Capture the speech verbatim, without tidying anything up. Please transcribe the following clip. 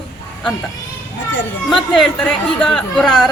ಅಂತ. ಮತ್ತೆ ಹೇಳ್ತಾರೆ ಈಗ.